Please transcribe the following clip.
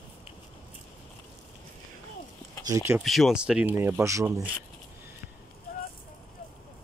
Кирпичи вон старинные, обожженные.